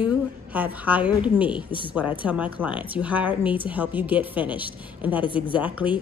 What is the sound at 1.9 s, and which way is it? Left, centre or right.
A woman's voice, centre.